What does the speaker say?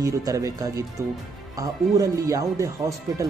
ನೀರು ತರಬೇಕಾಗಿತ್ತು. ಆ ಊರಲ್ಲಿ ಯಾವುದೇ ಹಾಸ್ಪಿಟಲ್.